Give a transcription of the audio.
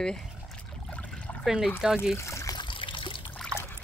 Friendly doggy.